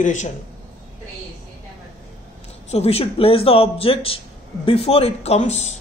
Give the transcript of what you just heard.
So we should place the object before it comes.